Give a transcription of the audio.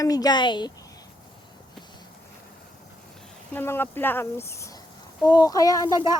Namigay ng mga plums. Oh, kaya ang nag